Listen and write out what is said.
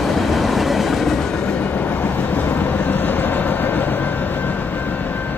(no speech)